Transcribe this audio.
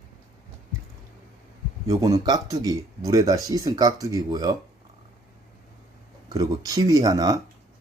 요거는 깍두기, 물에다 씻은 깍두기고요. 그리고 키위 하나.